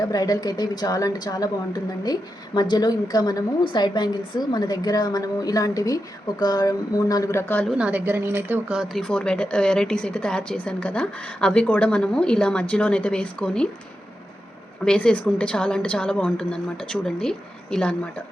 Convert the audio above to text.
బ్రైడల్కి అయితే ఇవి చాలా అంటే చాలా బాగుంటుందండి. మధ్యలో ఇంకా మనము సైడ్ బ్యాంగిల్స్ మన దగ్గర మనము ఇలాంటివి ఒక 3-4 రకాలు నా దగ్గర నేనైతే ఒక 3-4 వెరైటీస్ అయితే తయారు చేశాను కదా, అవి కూడా మనము ఇలా మధ్యలోనైతే వేసేసుకుంటే చాలా అంటే చాలా బాగుంటుంది అనమాట. చూడండి ఇలా అనమాట.